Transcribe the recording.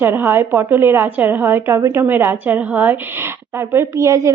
হয়, পটলের আচার হয়, টমেটোমের আচার হয়, তারপরে পেঁয়াজের।